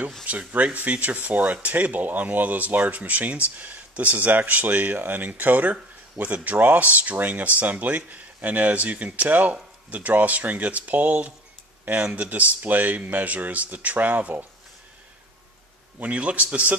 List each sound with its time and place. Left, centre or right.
0.3 s speech: right
16.0 s speech: right